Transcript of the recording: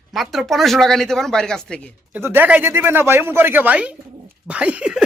মাত্র 1500 টাকা নিতে পারেন বাইরের কাছ থেকে। কিন্তু দেখাইতে দিবেন না ভাই, এমন করে কে ভাই? ভাই।